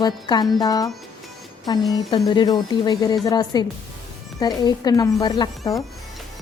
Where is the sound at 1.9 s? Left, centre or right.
Centre.